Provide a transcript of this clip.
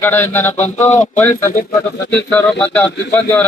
ಕಡೆಯಿಂದಾನೆ ಬಂದು police sub inspector Satish sir ಮತ್ತೆ ಅವ್ರ ಸಿಬ್ಬಂದಿಯವರೆಲ್ಲ.